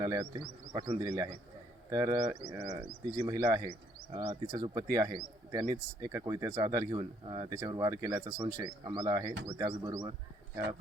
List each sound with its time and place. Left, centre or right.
0.0 s speech: centre